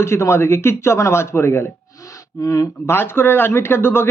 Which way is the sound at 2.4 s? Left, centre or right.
Left.